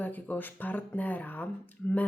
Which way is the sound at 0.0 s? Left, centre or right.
Left.